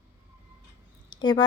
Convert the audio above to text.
এবার।